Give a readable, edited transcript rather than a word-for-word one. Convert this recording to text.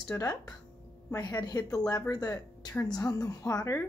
Stood up, my head hit the lever that turns on the water.